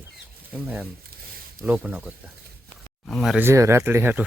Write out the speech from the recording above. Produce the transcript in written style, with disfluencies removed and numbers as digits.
એમાં એમ લોભ ન કરતા. અમારે જે રાતડી હાટું.